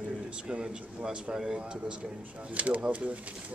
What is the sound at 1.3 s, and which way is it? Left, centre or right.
Speech, centre.